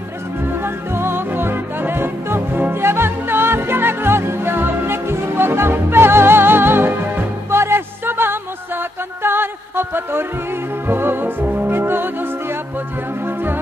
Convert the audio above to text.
Jugando con talento, llevando hacia la gloria un equipo campeón. Por eso vamos a cantar, oh Puerto Rico, que todos te apoyamos ya.